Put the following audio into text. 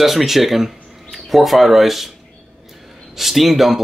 Sesame chicken, pork fried rice, steamed dumplings.